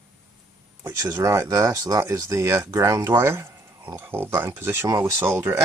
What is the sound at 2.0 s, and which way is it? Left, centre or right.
Speech, right.